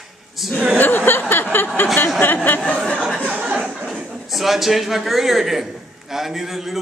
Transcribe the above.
So I changed my career again. I needed a little